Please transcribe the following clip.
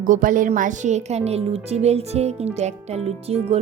গোপালের মাসি এখানে লুচি বেলছে, কিন্তু একটা লুচিও গোল।